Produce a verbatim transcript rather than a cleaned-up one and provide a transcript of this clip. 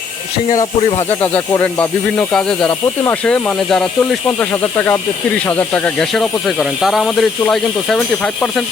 সিঙ্গারা পুরি ভাজা টাজা করেন বা বিভিন্ন কাজে যারা প্রতি মাসে মানে যারা চল্লিশ পঞ্চাশ হাজার টাকা, তিরিশ হাজার টাকা গ্যাসের অপচয় করেন, তারা আমাদের এই চুলায় কিন্তু seventy five percent.